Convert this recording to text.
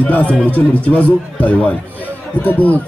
Danse ngo nikemure ikibazo Taiwan. Kuko.